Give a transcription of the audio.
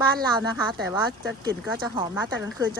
บ้านเรานะคะ แต่ว่าจะกลิ่นก็จะหอมมากแต่กลางคืนจะ